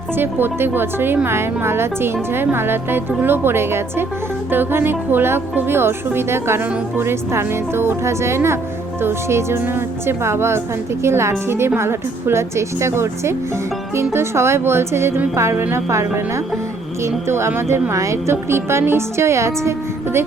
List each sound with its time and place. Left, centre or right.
0.2 s a woman's voice: right
17.9 s speech: right